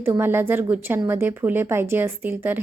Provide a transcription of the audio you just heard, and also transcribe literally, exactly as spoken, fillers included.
तुम्हाला जर गुच्छांमध्ये फुले पाहिजे असतील तर.